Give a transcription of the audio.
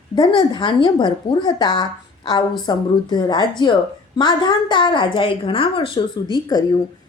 ધન ધાન્ય ભરપૂર હતા. આવું સમૃદ્ધ રાજ્ય માંધાતા રાજાએ ઘણા વર્ષો સુધી કર્યું.